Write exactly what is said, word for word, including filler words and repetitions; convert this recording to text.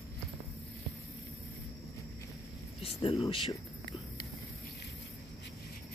Just done mo shoot.